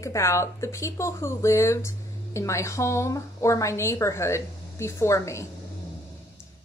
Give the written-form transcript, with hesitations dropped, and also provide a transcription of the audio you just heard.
About the people who lived in my home or my neighborhood before me.